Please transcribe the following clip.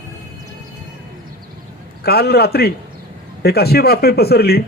काल रात्री एक अशी बातमी पसरली.